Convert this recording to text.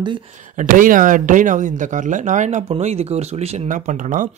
Drain ஆகுது இந்த காரில். நான் என்ன பண்ணுவேன், இதுக்கு ஒரு சொல்யூஷன் என்ன பண்ணுறேன்னா,